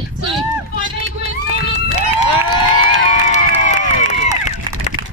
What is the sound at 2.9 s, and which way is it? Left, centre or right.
Run, centre.